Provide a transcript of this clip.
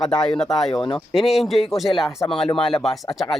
Nakadayo na tayo, no? Ini-enjoy ko sila sa mga lumalabas at saka